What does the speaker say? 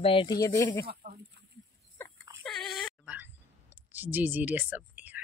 बैठी है देख। जी जी रे सब।